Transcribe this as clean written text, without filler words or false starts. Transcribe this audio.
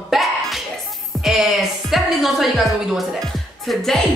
Back. Yes. And Stephanie's gonna tell you guys what we're doing today. Today